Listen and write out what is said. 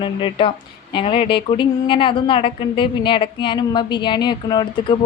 കേട്ടോ. ഞങ്ങൾ ഇടയിൽ കൂടി ഇങ്ങനെ അതും നടക്കുന്നുണ്ട്. പിന്നെ ഇടയ്ക്ക് ഞാൻ ഉമ്മ ബിരിയാണി വെക്കണോടത്തേക്ക്.